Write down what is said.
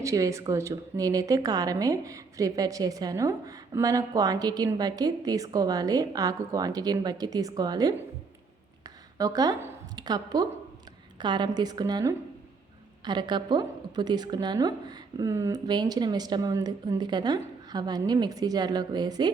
వేసుకోవచ్చు. నేనైతే కారమే ప్రిపేర్ చేశాను. మన క్వాంటిటీని బట్టి తీసుకోవాలి, ఆకు క్వాంటిటీని బట్టి తీసుకోవాలి. ఒక కప్పు కారం తీసుకున్నాను, అరకప్పు ఉప్పు తీసుకున్నాను. వేయించిన మిశ్రమం ఉంది కదా, అవన్నీ మిక్సీ జార్లోకి వేసి.